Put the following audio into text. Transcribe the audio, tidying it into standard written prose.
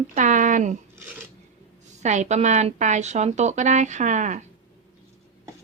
ตาล ใส่ประมาณปลายช้อนโต๊ะก็ได้ค่ะ